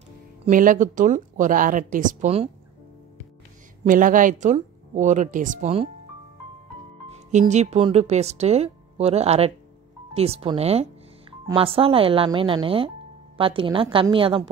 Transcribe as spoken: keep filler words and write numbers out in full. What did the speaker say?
மிளகுத்தூள் ஒரு அரை டீஸ்பூன், மிளகாய்த்தூள் ஒரு டீஸ்பூன், இஞ்சி பூண்டு பேஸ்ட்டு ஒரு அரை டீஸ்பூனு. மசாலா எல்லாமே நான் பார்த்திங்கன்னா கம்மியாக தான்.